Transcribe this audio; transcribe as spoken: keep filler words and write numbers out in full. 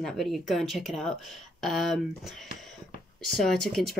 That video, go and check it out. Um, so I took inspiration.